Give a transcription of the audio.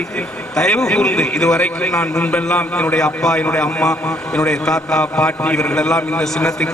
தயவு கூர்ந்து இதுவரைக்கும் நான் முன்பெல்லாம் என்னுடைய அப்பா, என்னுடைய அம்மா, என்னுடைய தாத்தா, பாட்டி இவர்களெல்லாம் இந்த சின்னத்துக்கு